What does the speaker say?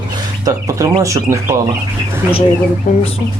Так, потримай, щоб не впало. Може, я його понесу?